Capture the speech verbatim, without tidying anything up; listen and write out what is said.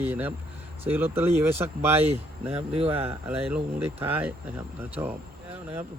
นะครับ ซื้อลอตเตอรี่ไว้สักใบนะครับ หรือว่าอะไรลงเลขท้ายนะครับถ้าชอบแล้วนะครับ